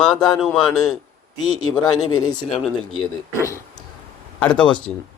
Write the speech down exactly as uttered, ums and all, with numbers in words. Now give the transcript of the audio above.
സമാധാനവുമാണ് തീ ഇബ്രാഹിം നബി അലൈഹി ഇസ്ലാമിന് നൽകിയത്. അടുത്ത ക്വസ്റ്റ്യൻ.